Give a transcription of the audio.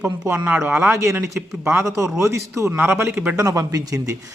పంపు అన్నాడు. అలాగేనని చెప్పి బాధతో రోదిస్తూ నరబలికి బిడ్డను పంపించింది.